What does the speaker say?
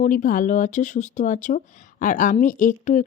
করি ভালো আছো, সুস্থ আছো। আর আমি একটু।